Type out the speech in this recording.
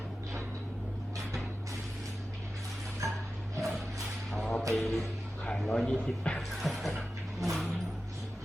เขาเอาไปขาย120